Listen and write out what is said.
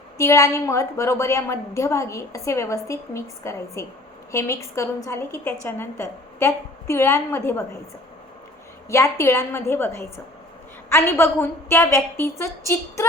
तीळ आणि मध बरोबर या मध्यभागी असे व्यवस्थित मिक्स करायचे. हे मिक्स करून झाले की त्याच्यानंतर त्या तिळांमध्ये बघायचं, या तिळांमध्ये बघायचं आणि बघून त्या व्यक्तीचं चित्र.